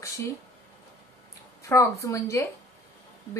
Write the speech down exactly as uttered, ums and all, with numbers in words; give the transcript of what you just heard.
पक्षी. फ्रॉग्स म्हणजे.